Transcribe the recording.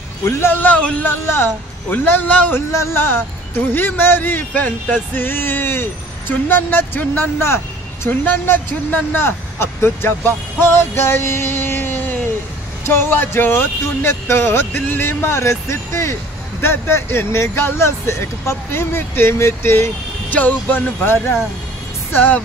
उल्लाला उल्लाला उल्लाला उल्लाला, तू ही मेरी फैंटेसी। चुन्ना चुन्ना चुन्ना चुन्ना, अब तो जबा हो गई। छोआ जो तूने तो दिल्ली मारे सिटी, दे दे इन गालों से एक पप्पी मिट्टी मिट्टी, चौबन भरा सब।